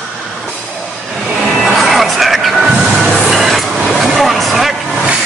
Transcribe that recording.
Come on, Zach. Come on, Zach.